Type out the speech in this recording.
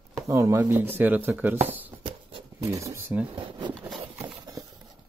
Normal bilgisayara takarız USB'sini.